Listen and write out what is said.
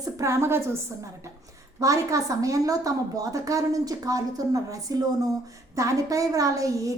ప్రేమగా చూస్తున్నారట. వారికి ఆ సమయంలో తమ బోధకాల నుంచి కాలుతున్న రసిలోనూ దానిపై వ్రాలే ఏ